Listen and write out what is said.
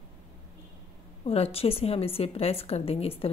और अच्छे से हम इसे प्रेस कर देंगे इस तरह।